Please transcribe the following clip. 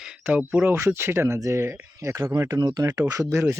তাও পুরো ওষুধ সেটা না যে একরকম একটা নতুন একটা ওষুধ বের হয়েছে।